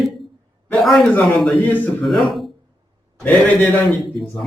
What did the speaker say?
Ve aynı zamanda Y0'ım B ve D'den gittiğim zaman.